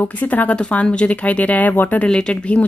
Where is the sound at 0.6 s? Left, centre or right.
Left.